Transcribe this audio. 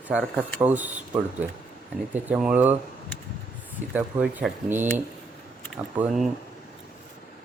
सारखाच पाऊस पडतो आहे आणि त्याच्यामुळं सीताफळ छाटणी आपण.